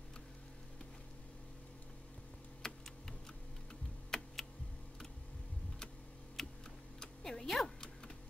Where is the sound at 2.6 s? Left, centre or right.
Centre.